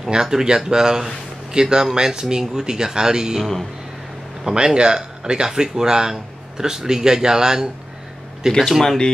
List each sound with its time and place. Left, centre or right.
0.0 s speech: centre
4.5 s speech: centre
8.4 s speech: centre